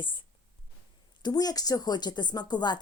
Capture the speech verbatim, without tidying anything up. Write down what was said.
Тому, якщо хочете смакувати